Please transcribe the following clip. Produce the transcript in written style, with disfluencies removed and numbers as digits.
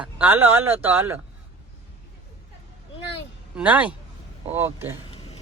હાલો હાલો તો હાલો. નહીં. નહીં, ઓકે.